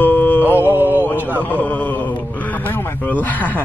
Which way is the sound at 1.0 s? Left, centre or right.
Left.